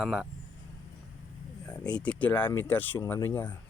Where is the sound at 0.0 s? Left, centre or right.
Centre.